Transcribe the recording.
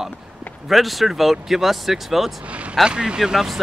Register to vote, give us 6 votes. After you've given us